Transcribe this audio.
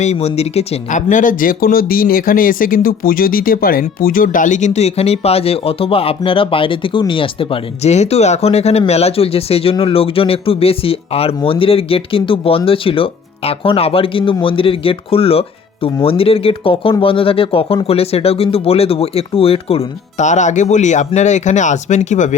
এই মন্দিরকে চেনে। আপনারা যে কোনো দিন এখানে এসে কিন্তু পুজো দিতে পারেন। পুজোর ডালি কিন্তু এখানেই পাওয়া যায়, অথবা আপনারা বাইরে থেকেও নিয়ে আসতে পারেন। যেহেতু এখন এখানে মেলা চলছে সেই জন্য লোকজন একটু বেশি, আর মন্দিরের গেট কিন্তু বন্ধ ছিল, এখন আবার কিন্তু মন্দিরের গেট খুললো। তো মন্দিরের গেট কখন বন্ধ থাকে কখন খোলে সেটাও কিন্তু বলে দেবো, একটু ওয়েট করুন। তার আগে বলি আপনারা এখানে আসবেন কিভাবে।